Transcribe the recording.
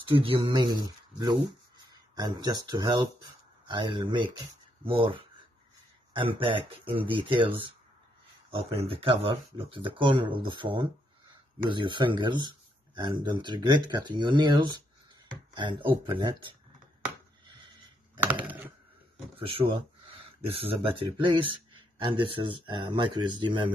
Studium Mini Blue, and just to help, I'll make more unpack in details. Open the cover, look to the corner of the phone, use your fingers, and don't regret cutting your nails, and open it. For sure, this is a battery place, and this is a micro SD memory.